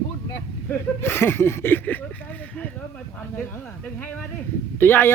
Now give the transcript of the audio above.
ตัวใหญ่.